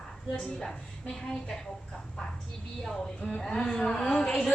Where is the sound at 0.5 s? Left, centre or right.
Centre.